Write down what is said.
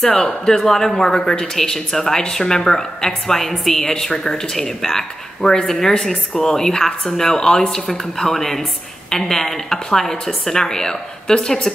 So there's a lot of more regurgitation. So if I just remember X, Y, and Z, I just regurgitate it back. Whereas in nursing school, you have to know all these different components and then apply it to a scenario. Those types of